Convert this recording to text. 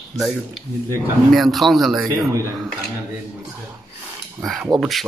来个面汤再来一个。哎，我不吃。